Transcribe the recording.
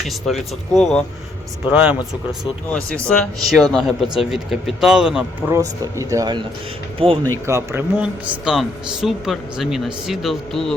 100%. Збираємо цю красоту. Ось і все. Ще одна ГПЦ від Капіталина, просто ідеальна. Повний капремонт, стан супер, заміна сідал, втулок.